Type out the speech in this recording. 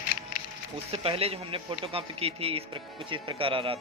उससे पहले जो हमने फ़ोटो कॉपी की थी कुछ इस प्रकार आ रहा।